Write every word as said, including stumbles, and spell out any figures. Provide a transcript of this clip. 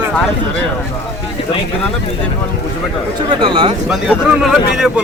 కూర్చోబెట్టాలా? ముగ్గురు ఉన్నారా బీజేపీ?